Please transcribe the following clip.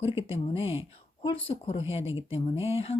그렇기 때문에 홀수코로 해야 되기 때문에 한